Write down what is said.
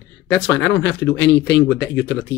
That's fine. I don't have to do anything with that utility.